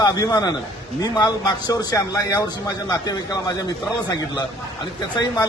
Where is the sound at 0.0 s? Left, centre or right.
Centre.